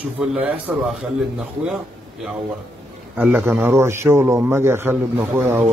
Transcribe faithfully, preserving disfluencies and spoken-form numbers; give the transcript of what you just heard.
شوفوا اللي هيحصل وهخلي ابن أخويا يعورك. قال لك أنا هروح الشغل واما اجي اخلي ابن أخويا.